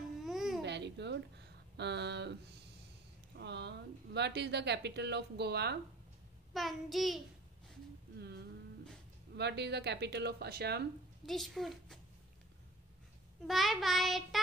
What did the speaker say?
Very good. What is the capital of Goa? Panaji. What is the capital of Assam? Dispur. Bye bye.